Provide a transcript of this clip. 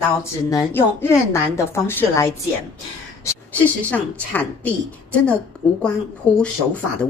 刀，只能用越南的方式来剪。事实上，产地真的无关乎手法的。